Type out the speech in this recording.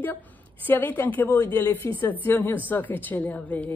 Se avete anche voi delle fissazioni, io so che ce le avete.